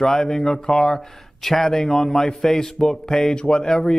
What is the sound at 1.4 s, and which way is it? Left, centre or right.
Speech, centre.